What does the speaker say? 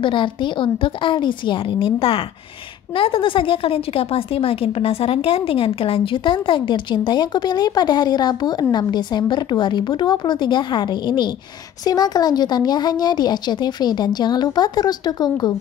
Berarti untuk Alicia Rininta. Nah, tentu saja kalian juga pasti makin penasaran kan dengan kelanjutan Takdir Cinta yang Kupilih pada hari Rabu 6 Desember 2023 hari ini. Simak kelanjutannya hanya di SCTV dan jangan lupa terus dukung.